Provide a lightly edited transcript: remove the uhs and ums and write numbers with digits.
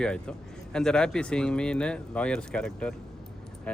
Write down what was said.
ಆಯಿತು. And they're happy seeing me in a lawyer's character.